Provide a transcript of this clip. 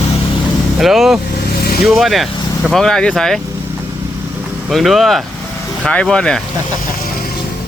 ฮัลโหลอยู่บ่เนี่ยเจ้าของร้านที่ไส เบิ่งดู ขายบ่เนี่ย